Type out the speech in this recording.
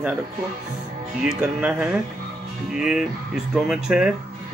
ध्यान रखो, ये करना है, ये स्टोमच है।